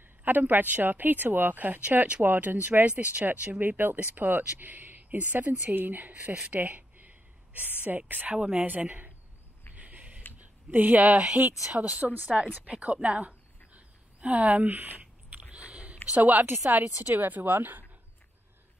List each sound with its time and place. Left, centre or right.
0.2 s a woman's voice: right
6.4 s a sound: right
8.1 s speech: right
8.4 s a woman's voice: centre
8.6 s speech: right
9.8 s a sound: right
10.4 s a woman's voice: right
13.7 s a sound: right
16.1 s speech: right
16.4 s speech: right
16.7 s speech: right